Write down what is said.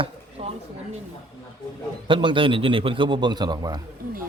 20 อยู่นี่ เพิ่นเบิ่งแต่อยู่นี่ อยู่นี่เพิ่นคือบ่เบิ่งซั่นดอกว่า นี่